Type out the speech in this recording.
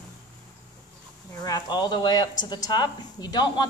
I wrap all the way up to the top. You don't want